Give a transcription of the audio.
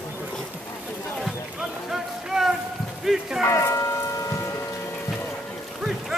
Attention! Detail!